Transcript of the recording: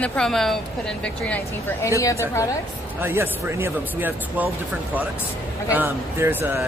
The promo, put in Victory 19 for any of their products? Yes, for any of them. So we have 12 different products. Okay. There's a